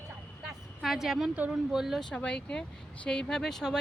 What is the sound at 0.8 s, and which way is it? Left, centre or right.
Speech, centre.